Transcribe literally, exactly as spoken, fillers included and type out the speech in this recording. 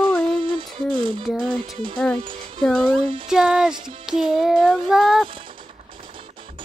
Going to die tonight, so just give up.